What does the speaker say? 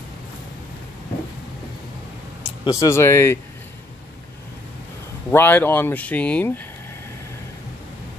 This is a ride-on machine.